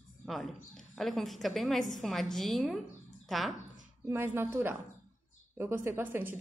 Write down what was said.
Olha, olha como fica bem mais esfumadinho, tá? E mais natural. Eu gostei bastante.